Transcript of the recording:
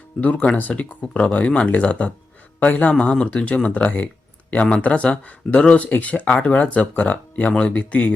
दूर करण्यासाठी खूप प्रभावी मानले जातात. पहिला महामृत्युंजय मंत्र आहे. या मंत्राचा दररोज 108 वेळा जप करा. यामुळे भीती,